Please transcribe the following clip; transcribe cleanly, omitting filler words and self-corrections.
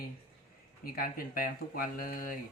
มีการเปลี่ยนแปลงทุกวันเลย